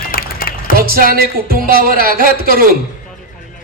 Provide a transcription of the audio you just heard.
पक्ष आणि कुटुंबावर आघात करून.